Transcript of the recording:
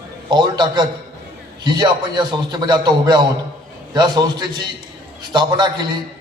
पाऊल टाकत ही जी आपण या संस्थेमध्ये आता उभे आहोत, या संस्थेची स्थापना केली.